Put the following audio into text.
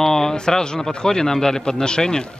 Но сразу же на подходе нам дали подношение.